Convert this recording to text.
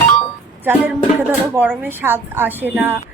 যাদের মুখে ধরো গরমে স্বাদ আসে না।